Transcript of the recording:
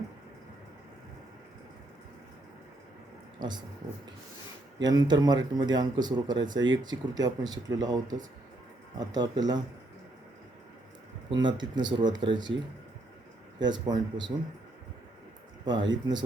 असं. ओके. यानंतर मराठीमध्ये अंक सुरू करायचा आहे. एकची कृती आपण शिकलेलो आहोतच. आता आपल्याला पुन्हा तिथनं सुरुवात करायची, याच पॉईंटपासून. पहा, इथनं.